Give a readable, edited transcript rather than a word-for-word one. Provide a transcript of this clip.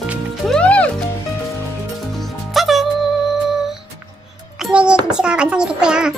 짜잔! 맛있는 김치가 완성이 됐고요.